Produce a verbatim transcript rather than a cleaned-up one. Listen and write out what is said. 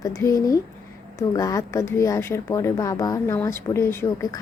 ধুয়ে নিই। তো গা হাত পা ধুয়ে আসার পরে বাবা নামাজ পড়ে এসে ওকে।